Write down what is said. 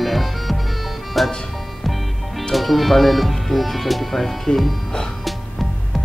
But ngicabanga umfanele 15 to 25K.